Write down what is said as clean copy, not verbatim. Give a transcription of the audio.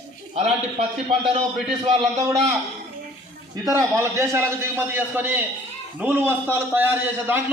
అలాంటి పత్తి పంటను బ్రిటిష్ వాళ్ళంతా కూడా ఇతర వాళ్ళ దేశాలకు దిగుమతి చేసుకొని నూలు వస్త్రాలు తయారు చేసే దాంట్లో.